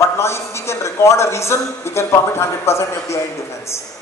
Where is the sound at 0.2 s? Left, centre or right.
Left.